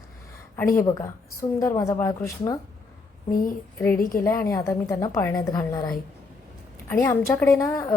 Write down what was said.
आणि हे बघा, सुंदर माझा बाळकृष्ण मी रेडी केला आहे आणि आता मी त्यांना पाळण्यात घालणार आहे. आणि आमच्याकडे ना.